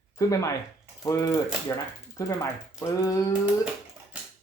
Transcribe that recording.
ขึ้นไปใหม่ฟืดเดี๋ยวนะ ขึ้นไปใหม่ฟืด